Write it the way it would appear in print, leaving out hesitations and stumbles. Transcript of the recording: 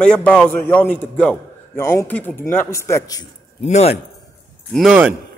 Mayor Bowser, y'all need to go. Your own people do not respect you. None. None.